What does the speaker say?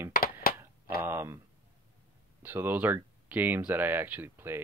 So those are games that I actually play.